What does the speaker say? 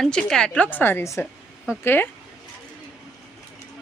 మంచి catalogue saris. Okay.